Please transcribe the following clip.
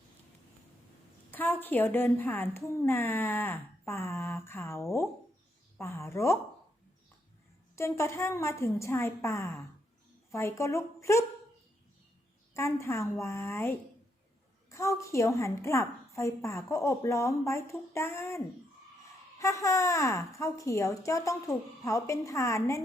ข้าวเขียวเดินผ่านทุ่งนา ป่าเขา ป่ารก จนกระทั่งมาถึงชายป่า ไฟก็ลุกพรึบ กั้นทางไว้ ข้าวเขียวหันกลับ ไฟป่าก็โอบล้อมไว้ทุกด้าน ฮ่าฮ่าข้าวเขียวเจ้าต้องถูกเผาเป็นถ่านแ